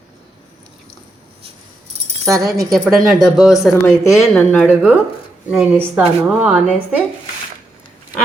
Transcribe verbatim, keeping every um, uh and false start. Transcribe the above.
సరే, నీకు ఎప్పుడైనా డబ్బు అవసరమైతే నన్ను అడుగు, నేను ఇస్తాను అనేసి.